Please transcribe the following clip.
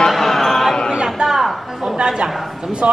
你们讲到，我们大家讲怎么说？